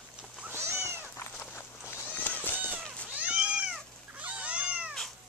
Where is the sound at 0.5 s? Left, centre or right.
Right.